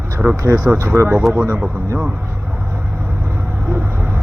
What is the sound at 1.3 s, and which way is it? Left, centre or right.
Speech, right.